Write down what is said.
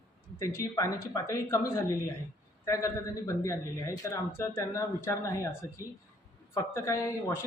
त्यांची पाण्याची पातळी कमी झालेली आहे, त्याकरता त्यांनी बंदी आणलेली आहे. तर आमचं त्यांना विचारणं आहे असं की फक्त काय वॉशिंग.